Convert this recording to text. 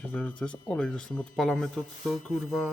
Że to jest olej, zresztą odpalamy to kurwa.